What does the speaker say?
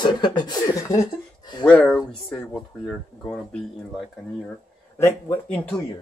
Where we say what we are gonna be in like a year. Like in 2 years.